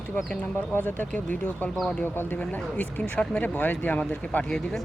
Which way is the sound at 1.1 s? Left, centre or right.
Left.